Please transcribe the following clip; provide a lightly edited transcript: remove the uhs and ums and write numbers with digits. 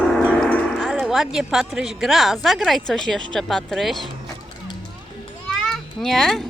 Ale ładnie Patryś gra. Zagraj coś jeszcze, Patryś. Nie?